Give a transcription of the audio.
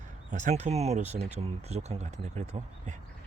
상품으로서는 좀 부족한 것 같은데 그래도 예.